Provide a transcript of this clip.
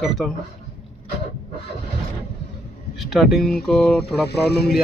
करता हूँ। स्टार्टिंग को थोड़ा प्रॉब्लम लिया।